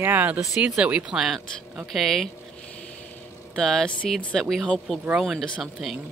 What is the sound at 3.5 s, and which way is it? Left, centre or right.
Speech, centre.